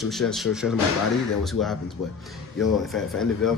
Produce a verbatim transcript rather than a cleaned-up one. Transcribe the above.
Some shit, strengthen my body, then we'll see what happens. But yo, if I, if I end the video.